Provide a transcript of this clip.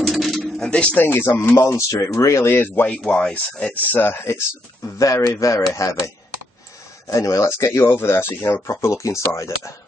And this thing is a monster. It really is weight-wise. It's very, very heavy. Anyway, let's get you over there so you can have a proper look inside it.